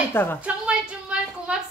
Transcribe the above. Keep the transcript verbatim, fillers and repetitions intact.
이따가. 정말 정말 고맙습니다.